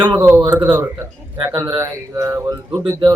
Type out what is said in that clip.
ವರ್ಗದವ್ರು ಇರ್ತಾರೆ. ಯಾಕಂದ್ರೆ ಈಗ ಒಂದು ದುಡ್ಡು ಇದ್ದವ್ರು.